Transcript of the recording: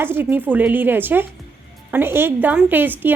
જ રીતની ફૂલેલી રહે છે અને એકદમ ટેસ્ટી.